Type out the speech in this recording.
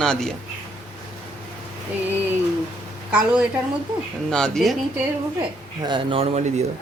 না দিয়ে। এই কালো এটার মধ্যে? না দিয়ে। বেকিং ট্রের উপরে? হ্যাঁ, নর্মালি দিয়ে দাও।